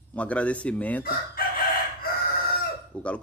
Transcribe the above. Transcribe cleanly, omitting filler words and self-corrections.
Um agradecimento. O galo.